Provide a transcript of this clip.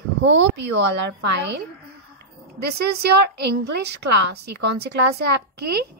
Hope you all are fine. This is your English class. ये कौन सी class है आपकी?